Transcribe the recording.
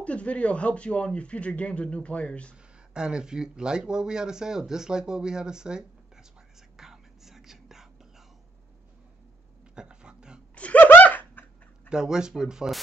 This video helps you on your future games with new players. And if you like what we had to say or dislike what we had to say, that's why there's a comment section down below. And I fucked up. That whispering fucked.